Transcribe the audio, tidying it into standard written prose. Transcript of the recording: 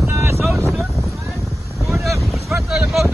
Zo'n stuk voor de zwarte motor.